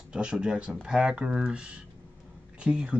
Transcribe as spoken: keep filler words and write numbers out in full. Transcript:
Joshua Jackson, Packers. Kiki.